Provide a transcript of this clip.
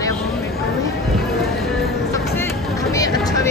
अब हम मेट्रो में। सबसे हमें अच्छा।